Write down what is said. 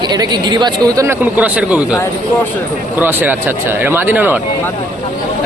এটা কি গিরিবাজ কবুতর না কোনো ক্রসের কবুতর? ক্রসের। আচ্ছা আচ্ছা, এটা মাদিনা নট?